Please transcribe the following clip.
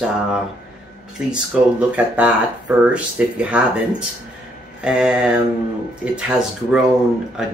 Please go look at that first if you haven't. It has grown a